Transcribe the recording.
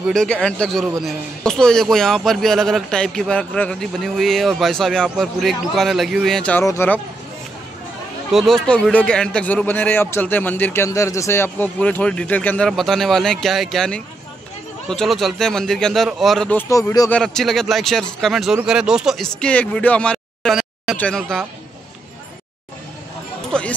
Video के and तक जरूर बने रहें। दोस्तों ये देखो यहाँ पर भी अलग अलग टाइप की प्रकृति बनी हुई है और भाई साहब यहाँ पर पूरी एक दुकानें लगी हुई हैं चारों तरफ। तो दोस्तों वीडियो के एंड तक जरूर बने रहे। अब चलते हैं मंदिर के अंदर, जैसे आपको पूरे थोड़ी डिटेल के अंदर बताने वाले हैं क्या है क्या नहीं। तो चलो चलते हैं मंदिर के अंदर। और दोस्तों वीडियो अगर अच्छी लगे तो like share comment जरूर करें। दोस्तों इसके एक वीडियो हमारे चैनल था दोस्तों इस।